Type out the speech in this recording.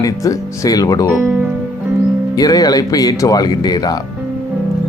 செயல்படுவோம். இறை அழைப்பை ஏற்று வாழ்கின்றேனா?